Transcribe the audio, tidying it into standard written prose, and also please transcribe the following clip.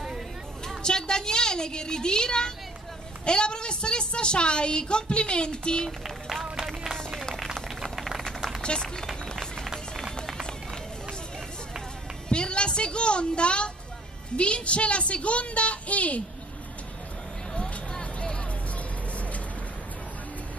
C'è Daniele che ritira e la professoressa Ciai, complimenti. C'è scritto. Per la seconda vince la seconda E.